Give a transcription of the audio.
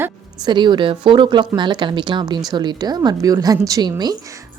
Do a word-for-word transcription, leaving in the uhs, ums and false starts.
சரி, ஒரு ஃபோர் ஓ கிளாக் மேலே கிளம்பிக்கலாம் அப்படின்னு சொல்லிட்டு மறுபடியும் லஞ்சையுமே.